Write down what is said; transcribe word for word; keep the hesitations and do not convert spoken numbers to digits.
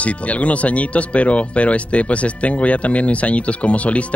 De algunos añitos, pero, pero este, pues tengo ya también mis añitos como solista.